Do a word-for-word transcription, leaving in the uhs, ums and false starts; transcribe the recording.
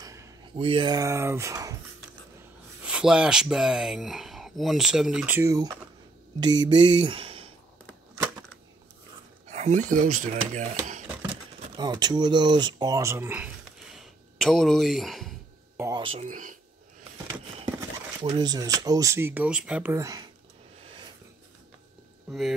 We have Flashbang one seventy-two D B. How many of those did I get? Oh, two of those. Awesome. Totally awesome. What is this? O C Ghost Pepper. Very